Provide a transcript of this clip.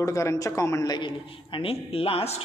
Load करंटच्या कॉमनला गेली. आणि लास्ट.